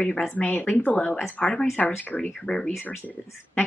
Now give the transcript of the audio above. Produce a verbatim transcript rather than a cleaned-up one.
Resume linked below as part of my cybersecurity career resources. Next.